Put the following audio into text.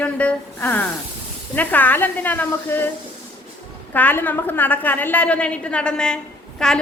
ഉണ്ട്. ആ, പിന്നെ കാലെന്തിനാ നമുക്ക്? കാല് നമുക്ക് നടക്കാൻ. എല്ലാവരും ഒന്ന് എണീറ്റ് നടന്നേ. കാല്.